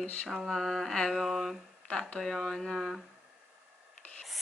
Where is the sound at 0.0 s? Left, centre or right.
Left.